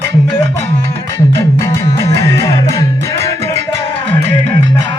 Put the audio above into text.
பாடுங்கம்மா.